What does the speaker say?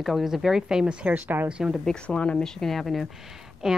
Ago. He was a very famous hairstylist. He owned a big salon on Michigan Avenue.